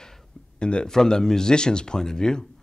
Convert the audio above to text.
From the musician's point of view.